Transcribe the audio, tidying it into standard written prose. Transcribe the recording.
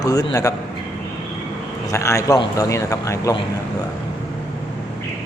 พื้นนะครับ สงสัยอายกล้องตอนนี้นะครับอายกล้องนะครับ